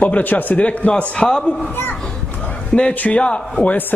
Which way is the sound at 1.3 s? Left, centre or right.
Centre.